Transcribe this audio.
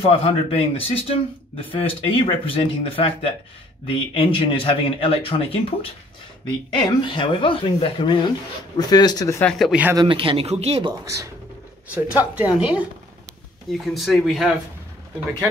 500 being the system, the first E representing the fact that the engine is having an electronic input. The M, however, swing back around, refers to the fact that we have a mechanical gearbox. So tucked down here, you can see we have the mechanical.